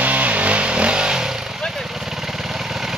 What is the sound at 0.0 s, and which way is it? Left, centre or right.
Vehicle, right.